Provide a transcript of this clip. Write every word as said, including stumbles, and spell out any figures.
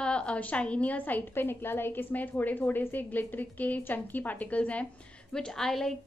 Shinier side पे निकला, like इसमें थोड़े थोड़े से ग्लिटर के चंकी पार्टिकल्स हैं, विच I like.